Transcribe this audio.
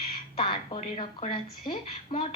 তারপরের অক্ষর আছে।